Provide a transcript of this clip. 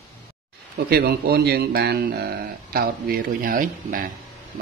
OK បងប្អូនយើងបានដោតវារួចហើយបាទ។